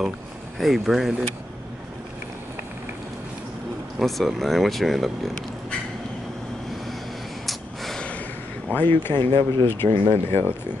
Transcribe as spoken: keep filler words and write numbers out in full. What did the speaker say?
Hey, Brandon. What's up, man? What you end up getting? Why you can't never just drink nothing healthy?